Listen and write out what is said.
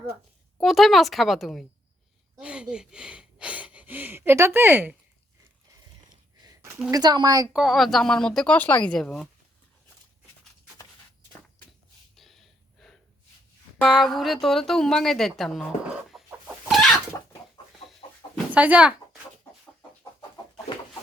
কোথায় মাছ খাবা তুমি? এটাতে জামায় জামার মধ্যে কষ লাগি যাব। বাবুরে, তোরে তো উম্বাঙ্গাই দিতাম না। সাইজা।